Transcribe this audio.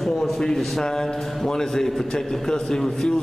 Forms for you to sign. One is a protective custody refusal.